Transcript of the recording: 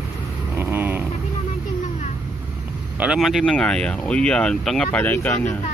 Oh. Tapi lah mancing tengah. Kalau mancing tengah ya. Oh iya, tengah banyak ikannya.